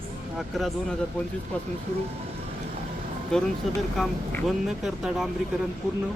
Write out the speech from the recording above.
11/2025पासून सुरू करून सदर काम बंद न करता डांबरीकरण पूर्ण.